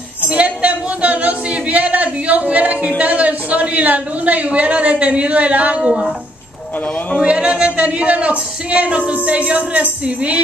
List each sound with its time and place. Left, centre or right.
0.3 s music: right
5.8 s speech: centre
7.2 s music: right